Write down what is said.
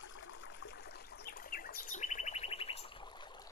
(no speech)